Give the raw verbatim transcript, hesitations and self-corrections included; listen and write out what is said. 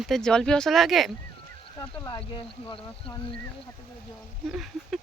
তো জল পিপাসা লাগে? তা তো লাগে, গরমের সময় নিজেই হাতে করে জল।